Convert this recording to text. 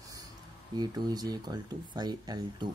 E2 is equal to phi L2.